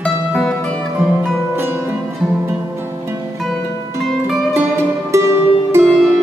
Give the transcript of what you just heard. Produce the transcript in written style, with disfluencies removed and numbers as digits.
(no speech)